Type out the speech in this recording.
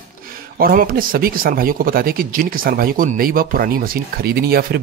और हम अपने सभी किसान भाइयों को बता दें कि जिन किसान भाइयों को नई व पुरानी मशीन खरीदनी या फिर